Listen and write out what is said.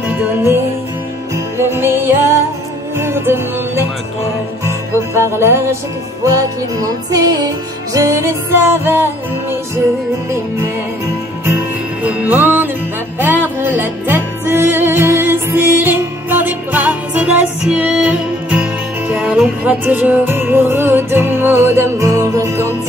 Lui donner le meilleur de mon être. Au parleur, à chaque fois qu'il mentait, je le savais, mais je l'aimais. Comment ne pas perdre la tête serrée par des bras audacieux? Car l'on croit toujours aux doux mots d'amour quand